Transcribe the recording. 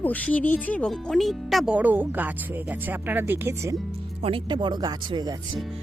বসিয়ে দিয়েছি এবং অনেকটা বড় গাছ হয়ে গেছে। আপনারা দেখেছেন অনেকটা বড় গাছ হয়ে গেছে।